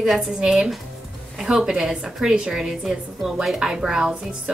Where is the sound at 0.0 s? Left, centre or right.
Centre.